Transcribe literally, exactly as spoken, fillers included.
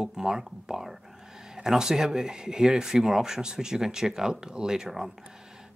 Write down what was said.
Bookmark bar. And also you have a, here a few more options which you can check out later on.